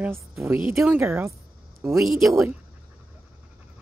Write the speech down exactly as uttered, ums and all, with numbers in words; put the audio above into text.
Girls, what are you doing, girls? What are you doing?